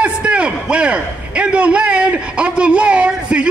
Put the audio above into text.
Them. Where? In the land of the Lord. See,